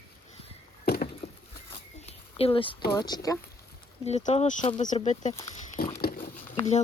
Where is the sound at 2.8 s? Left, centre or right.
Centre.